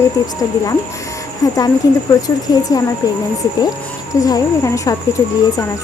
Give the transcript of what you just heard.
টিপসটা দিলাম। হ্যাঁ, তো আমি কিন্তু প্রচুর খেয়েছি আমার প্রেগনেন্সিতে। তো যাই হোক, এখানে সব কিছু দিয়ে চানাচুর।